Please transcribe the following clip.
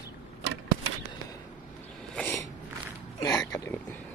Ah, God damn it.